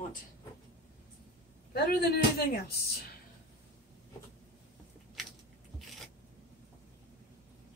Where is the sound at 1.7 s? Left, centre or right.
Left.